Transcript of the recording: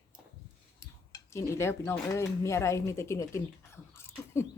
กินอีกแล้วพี่น้องเอ้ย มีอะไรมีแต่กินกับกิน